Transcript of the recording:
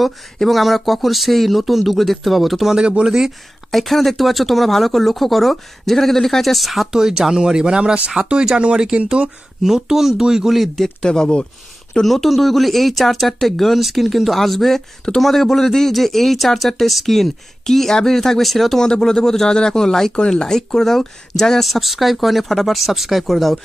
এবং আমরা কখন সেই নতুন দুগুলো দেখতে পাবো। তো তোমাদেরকে বলে দিই, এখানে দেখতে পাচ্ছ তোমরা ভালো করে লক্ষ্য করো, যেখানে কিন্তু লেখা আছে 7ই জানুয়ারি, মানে আমরা 7ই জানুয়ারি কিন্তু নতুন দুইগুলি দেখতে পাবো। তো নতুন দুইগুলি এই চার চারটে গান স্কিন কিন্তু আসবে। তো তোমাদেরকে বলে দিই যে এই চার চারটে স্কিন কি অ্যাবিলিটি থাকবে সেটাও তোমাদের বলে দেবো। তো যারা যারা এখনো লাইক করে লাইক করে দাও, যারা যারা সাবস্ক্রাইব করেনি ফটাফট সাবস্ক্রাইব করে দাও।